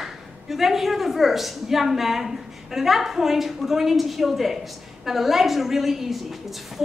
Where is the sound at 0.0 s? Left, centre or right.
Centre.